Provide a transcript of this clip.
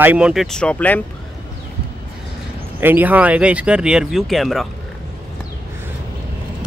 High mounted stop lamp and यहाँ आएगा इसका rear view camera.